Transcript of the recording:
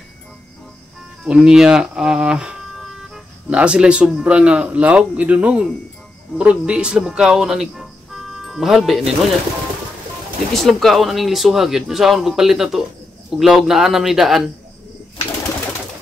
Unya naa sila sobra nga lawog, I don't know, murag di sila mukaon ani mahal ba ni no nya. Di sila mukaon aning lisuha gyud. Sa pagpalit na to og lawog na anam ni daan.